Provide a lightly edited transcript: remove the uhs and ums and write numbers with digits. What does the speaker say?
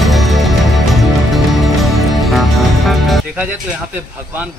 देखा जाए तो यहाँ पे भगवान।